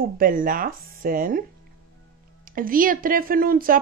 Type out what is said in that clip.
Belassen. Wir treffen uns.